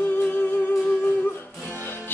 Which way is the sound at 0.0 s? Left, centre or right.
Left.